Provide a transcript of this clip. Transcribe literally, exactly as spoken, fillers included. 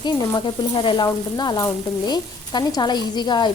నిమ్మకాయ పులిహోర ఎలా ఉంటుందో అలా ఉంటుంది, కానీ చాలా ఈజీగా.